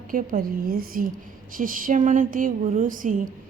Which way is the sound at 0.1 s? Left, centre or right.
Right.